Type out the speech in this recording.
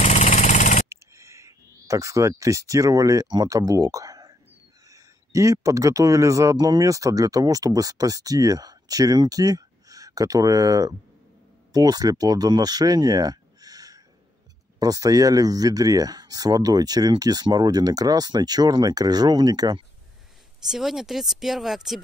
Так сказать, тестировали мотоблок. И подготовили заодно место для того, чтобы спасти черенки, которые после плодоношения простояли в ведре с водой. Черенки смородины красной, черной, крыжовника. Сегодня 31 октября.